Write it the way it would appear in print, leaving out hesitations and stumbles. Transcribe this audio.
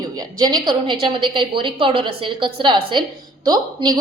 घेऊया, जेणेकरून ह्याच्यामध्ये काही बोरिक पावडर असेल, कचरा असेल तो निघून.